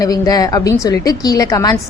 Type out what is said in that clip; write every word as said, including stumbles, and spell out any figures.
பண்ணுவீங்க அப்படின்னு சொல்லிட்டு கீழே கமெண்ட்ஸ்.